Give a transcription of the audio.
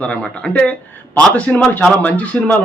అనమాట. అంటే పాత సినిమాలు చాలా మంచి సినిమాలు.